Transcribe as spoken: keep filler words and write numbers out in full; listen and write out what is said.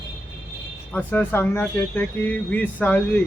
असं सांगण्यात येते की वीस साली.